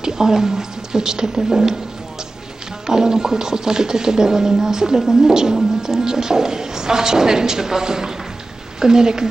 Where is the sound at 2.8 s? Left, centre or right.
Right.